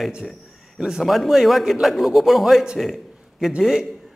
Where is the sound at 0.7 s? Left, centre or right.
Centre.